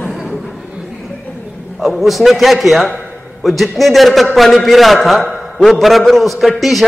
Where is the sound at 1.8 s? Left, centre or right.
Centre.